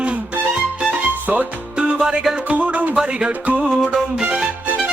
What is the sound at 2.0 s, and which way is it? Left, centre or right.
Music, centre.